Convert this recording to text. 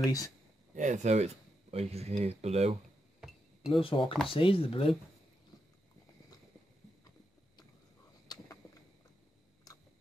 Yeah, so it's, well, you can see it's blue. Blue, so I can see is the blue.